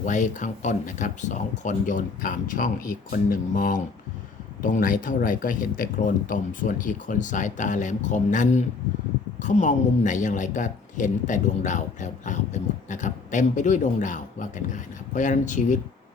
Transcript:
ไว้ข้างต้นนะครับสองคนโยนตามช่องอีกคนหนึ่งมอง ตรงไหนเท่าไหร่ก็เห็นแต่โคลนตม ส่วนอีกคนสายตาแหลมคมนั้น เขามองมุมไหนอย่างไรก็เห็นแต่ดวงดาวแพรวๆไปหมดนะครับ เต็มไปด้วยดวงดาวว่ากันง่ายนะครับ เพราะฉะนั้นชีวิต